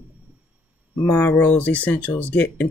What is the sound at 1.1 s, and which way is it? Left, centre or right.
Speech, left.